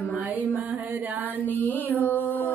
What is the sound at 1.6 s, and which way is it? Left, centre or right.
Mantra, left.